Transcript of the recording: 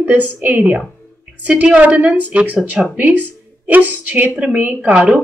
This area. City Ordinance 126 इस क्षेत्र में कारों।